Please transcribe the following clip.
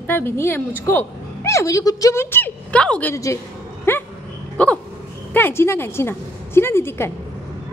भी नहीं है मुझको। मुझे कुछ मुझे क्या हो गया तुझे? हैं कोको कहाँ है चीना? कहाँ है चीना? चीना दीदी कहाँ है?